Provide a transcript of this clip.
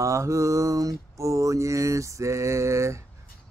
마음뿐일세.